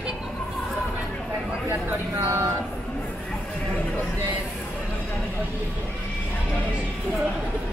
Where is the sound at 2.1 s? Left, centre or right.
Right.